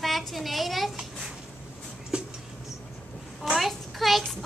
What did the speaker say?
About tornadoes, earthquakes.